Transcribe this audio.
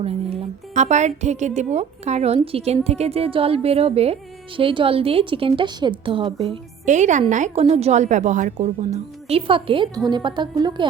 করে নিলাম। আবার ঢেকে দেব, কারণ চিকেন থেকে যে জল বেরোবে সেই জল দিয়ে চিকেনটা সেদ্ধ হবে। এই রান্নায় কোনো জল ব্যবহার করব না। এই ফাঁকে ধনেপাতাগুলোকে।